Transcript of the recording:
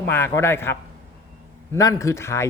มาก็ได้ครับ นั่นคือไทย